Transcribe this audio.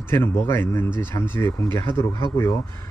밑에는 뭐가 있는지 잠시 후에 공개하도록 하고요.